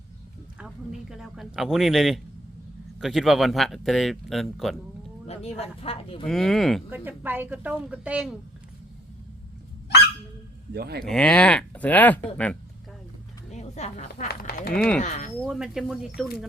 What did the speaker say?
เอาพรุ่งนี้ก็แล้วกัน เอาพรุ่งนี้เลยนี่ ก็คิดว่าวันพระจะได้นั่นก่อน วันนี้วันพระดิวันนี้ ก็จะไปก็ต้มก็เต้ง เดี๋ยวให้เขา เนี่ยเสือนั่น แม่อุตส่าห์หาพระหายแล้วนะ โอ้ยมันจะมุนอีตุ้นกัน